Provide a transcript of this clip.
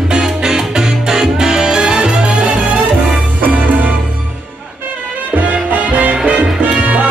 (no speech)